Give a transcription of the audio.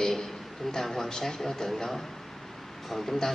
Chúng ta quan sát đối tượng đó. Còn chúng ta.